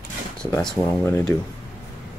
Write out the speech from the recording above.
So that's what I'm going to do.